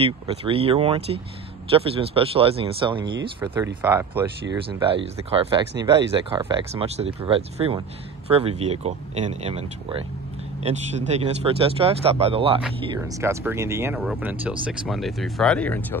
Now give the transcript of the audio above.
2 or 3 year warranty. Jeffrey's been specializing in selling used for 35 plus years and values the Carfax, and he values that Carfax so much that he provides a free one for every vehicle in inventory. Interested in taking this for a test drive? Stop by the lot here in Scottsburg, Indiana. We're open until 6 Monday through Friday or until